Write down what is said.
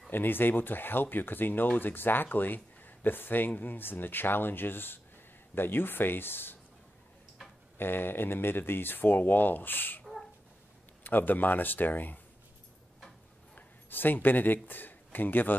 And he's able to help you because he knows exactly the things and the challenges that you face in the mid of these four walls of the monastery. Saint Benedict can give us